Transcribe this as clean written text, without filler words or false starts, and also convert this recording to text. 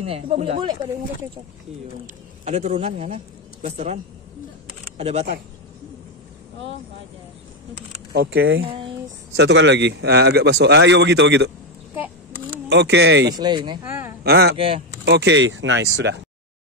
Coba bule-bule kalau muka cocok. Iyo. Ada turunan ngana? Blasteran? Ada Batak? Oh, wajar. Oke. Nice. Satu kali lagi. Ah, agak baso. Ayo, begitu, begitu. Kayak gini. Oke. Baslay ini. Oke. Oke, nice, sudah.